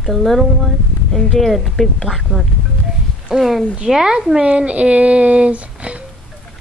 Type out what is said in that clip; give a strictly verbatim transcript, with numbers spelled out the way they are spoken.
The little one, and Jada, the big black one. And Jasmine is.